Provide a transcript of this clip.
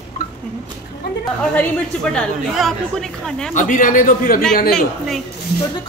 और हरी मिर्च ऊपर डाल के। ये आप लोगों ने खाना है। अभी रहने दो, फिर अभी रहने दो। नहीं।